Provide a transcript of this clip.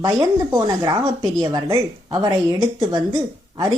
பயந்து போன கிராம பெரியவர்கள் அவரை எடுத்து வந்து